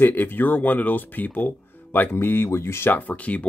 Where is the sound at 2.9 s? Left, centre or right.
Left.